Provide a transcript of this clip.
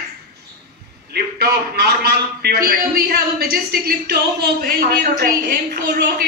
Lift off normal. Here we have a majestic liftoff of LVM3 M4 rocket.